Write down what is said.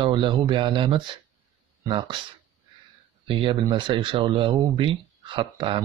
له بعلامة ناقص. غياب المساء يشار له بخط.